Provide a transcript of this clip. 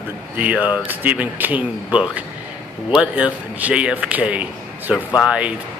The Stephen King book, What If JFK Survived